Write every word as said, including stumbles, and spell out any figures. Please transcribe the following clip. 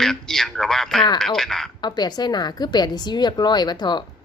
ปดเอียงก็ว่าไป ค่ะ เอาแปดใส่หน้า เอาแปดใส่หน้าคือแปดนี่สิอยู่หลักร้อยว่าเถาะ